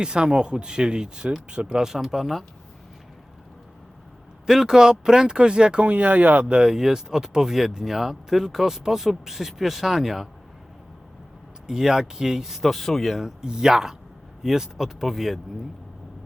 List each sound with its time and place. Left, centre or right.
0.0 s speech: centre
4.4 s speech: centre; by 6.4 s right
6.4 s speech: centre
11.7 s speech: centre
12.7 s speech: centre
13.2 s speech: centre